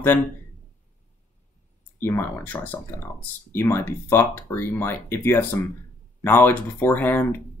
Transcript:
You might want to try something else. You might be fucked, or you might, if you have some knowledge beforehand,